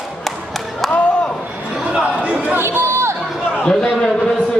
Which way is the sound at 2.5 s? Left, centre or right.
Right.